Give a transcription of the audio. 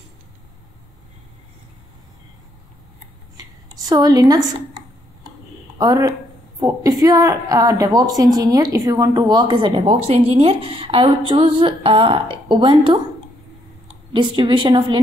So Linux, or if you are a DevOps engineer, if you want to work as a DevOps engineer, I would choose Ubuntu distribution of Linux.